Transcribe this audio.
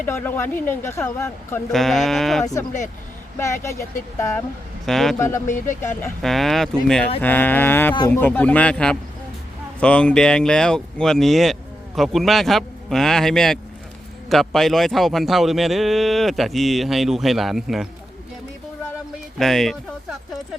โดนรางวัลที่หนึ่งก็เขาว่าคนดูแลก็ขอให้สำเร็จ แม่ก็อย่าติดตาม สาธุ บุญบารมีด้วยกันอะ สาธุแม่ครับผมขอบคุณมากครับ ซองแดงแล้วงวดนี้ขอบคุณมากครับมาให้แม่กลับไปร้อยเท่าพันเท่าเลยแม่เด้อจากที่ให้ลูกให้หลานนะ เดี๋ยวมีบุญบารมี ได้ เบอร์โทรศัพท์เธอฉัน